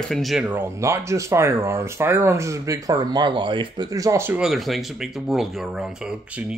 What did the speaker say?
In general, not just firearms. Firearms is a big part of my life, but there's also other things that make the world go around, folks, and you